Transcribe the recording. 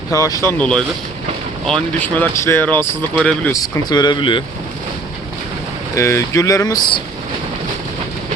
pH'tan dolayıdır. Ani düşmeler çileğe rahatsızlık verebiliyor, sıkıntı verebiliyor. Güllerimiz.